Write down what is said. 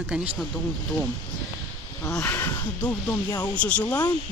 Конечно, дом в дом. Дом в дом я уже жила.